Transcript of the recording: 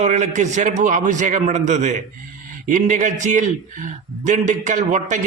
அவர்களுக்கு சிறப்பு அபிஷேகம் நடந்தது. இந்நிகழ்ச்சியில் திண்டுக்கல்.